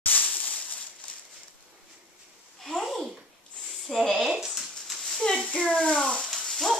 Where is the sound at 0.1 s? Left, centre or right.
Left.